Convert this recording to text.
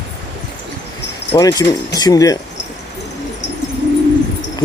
Onun için şimdi.